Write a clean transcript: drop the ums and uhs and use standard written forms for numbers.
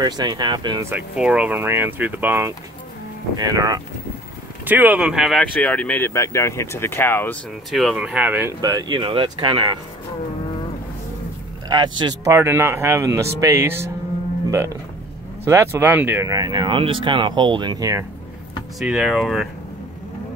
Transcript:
First thing happens, like four of them ran through the bunk, and two of them have actually already made it back down here to the cows, and two of them haven't. But you know, that's just part of not having the space. But so that's what I'm doing right now. I'm just kind of holding here. See there over.